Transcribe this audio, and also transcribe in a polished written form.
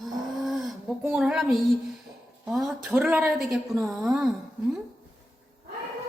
목공을 하려면 결을 알아야 되겠구나. 응?